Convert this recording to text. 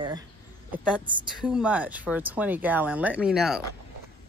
If that's too much for a 20 gallon, let me know.